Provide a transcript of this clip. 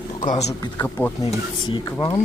Покажу підкапотний відсік вам.